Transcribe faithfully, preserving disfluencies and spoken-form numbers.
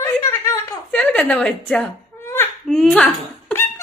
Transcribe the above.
चल गंदा बच्चा।